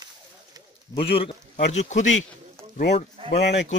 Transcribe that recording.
बुजुर्ग और जो खुद ही रोड बनाने को।